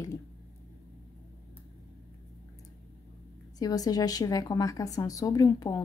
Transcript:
Se você já estiver com a marcação sobre um ponto,